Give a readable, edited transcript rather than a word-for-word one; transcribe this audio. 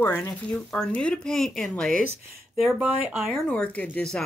And if you are new to paint inlays, they're by Iron Orchid Design.